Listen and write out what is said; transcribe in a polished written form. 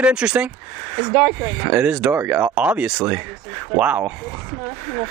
Interesting. It's dark right now. It is dark, obviously. Wow.